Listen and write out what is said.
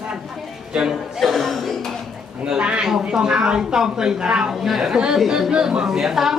ចឹងសូមងើប តងតងទៅណា ងើបងើប។